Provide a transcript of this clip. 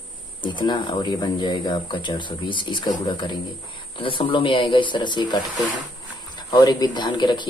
इतना, और ये बन जाएगा आपका 420। इसका गुणा करेंगे तो दशमलव में आएगा, इस तरह से काटते हैं। और एक भी ध्यान के रखिए।